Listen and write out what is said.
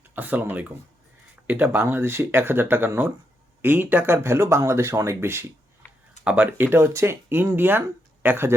আসসালামু আলাইকুম। এটা বাংলাদেশি 1000 টাকার নোট। এই টাকার ভ্যালু বাংলাদেশে অনেক বেশি। আবার এটা হচ্ছে ইন্ডিয়ান 1000।